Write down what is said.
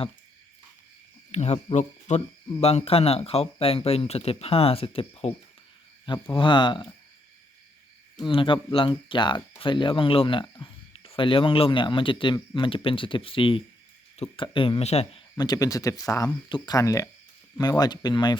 นะครับรถบางคันอ่ะเขาแปลงเป็นสเต็ป5สเต็ป6นะครับเพราะว่า นะครับหลังจากไฟเลี้ยวบังลมเนี่ย ไฟเลี้ยวบังลมเนี่ยมันจะเป็นสเต็ป4ทุกเอ้ยไม่ใช่ มันจะเป็นสเต็ป3ทุกคันแหละ ไม่ว่าจะเป็นไม